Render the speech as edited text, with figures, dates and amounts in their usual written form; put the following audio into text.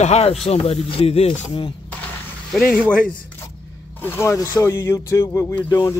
Hire somebody to do this, man. But anyways, just wanted to show you YouTube what we were doing.